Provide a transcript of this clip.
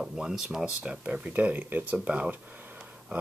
One small step every day. It's about